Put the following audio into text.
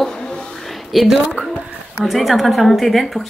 Et donc, Anthony est en train de faire monter Eden pour